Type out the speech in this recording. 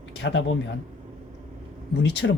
이렇게 하다 보면 무늬처럼.